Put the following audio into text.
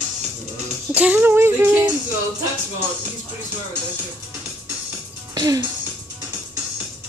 Get it away from me. The kittens will, Tux won't. He's pretty smart with that shit.